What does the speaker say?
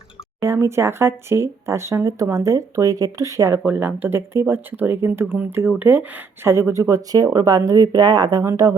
আমি চা খাচ্ছি, তার সঙ্গে তোমাদের তরিকে একটু শেয়ার করলাম। তো দেখতেই পাচ্ছ তরি কিন্তু ঘুম থেকে উঠে সাজুগুজু করছে। ওর বান্ধবী প্রায় আধা ঘন্টা।